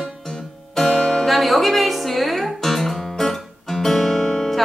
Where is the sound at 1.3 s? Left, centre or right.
Centre.